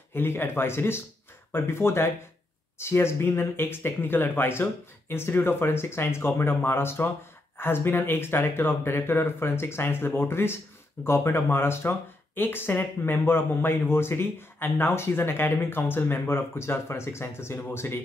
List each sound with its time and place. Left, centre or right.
0.1 s speech: left